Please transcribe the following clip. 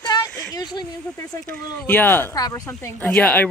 That it usually means that there's like a little crab or something. But Yeah, I